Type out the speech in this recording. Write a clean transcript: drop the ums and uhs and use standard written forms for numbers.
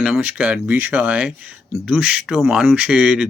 নমস্কার। বিষয় দুষ্ট মানুষের।